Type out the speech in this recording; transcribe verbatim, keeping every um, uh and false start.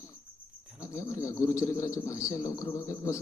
ध्यानात घ्या बरं का, गुरुचरित्राची भाषा लवकर डोक्यात बसत.